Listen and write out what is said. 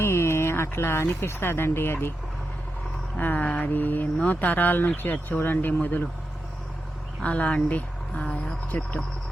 అట్లా అనిపిస్తుందండి. అది ఎన్నో తరాల నుంచి అది చూడండి మొదలు అలా అండి ఆ వేప చెట్టు.